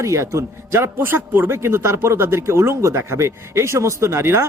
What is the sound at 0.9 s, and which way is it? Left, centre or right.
Speech, right.